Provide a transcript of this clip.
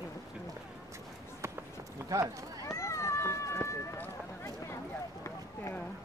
你看。对啊。